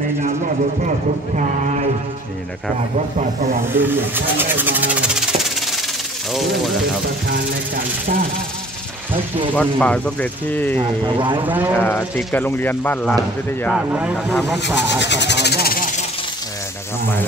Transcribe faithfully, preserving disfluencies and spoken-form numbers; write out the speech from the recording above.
ในนามว่าหลวงพ่อสมชาย นี่นะครับ จากวัดป่าสว่างดินเนี่ยท่านได้มา โอ้นะครับ เป็นประธานในการสร้างพระเจดีย์ วัดป่าสมเด็จที่ ถวายไว้ ติดกับโรงเรียนบ้านลานวิทยา สร้างไว้ นะครับ ที่วัดป่าอัศภาวะ นะครับไป